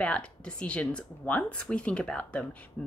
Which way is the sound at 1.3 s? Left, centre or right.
Centre.